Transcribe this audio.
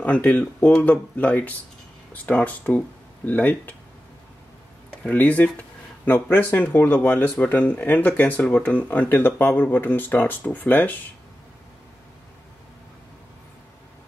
Until all the lights starts to light. Release it. Now press and hold the wireless button and the cancel button until the power button starts to flash.